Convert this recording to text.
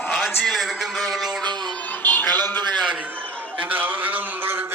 ஆட்சியில் இருக்கின்றவர்களோடு கலந்துரையாடி என்று அவர்களும் உங்களுக்கு.